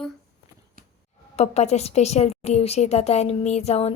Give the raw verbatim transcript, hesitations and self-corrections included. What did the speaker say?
पप्पाच्या स्पेशल दिवशी दादा आणि मी जाऊन.